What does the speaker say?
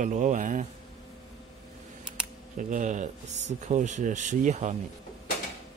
螺纹，这个丝扣是11毫米。